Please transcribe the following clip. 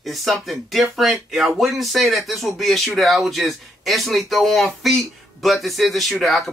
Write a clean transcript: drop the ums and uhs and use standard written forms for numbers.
It's something different. I wouldn't say that this will be a shoe that I would just instantly throw on feet, but this is a shoe that I could